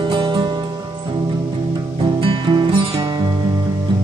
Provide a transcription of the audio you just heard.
(no speech)